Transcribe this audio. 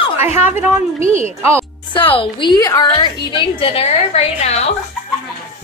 I have it on me. Oh, so we are eating dinner right now.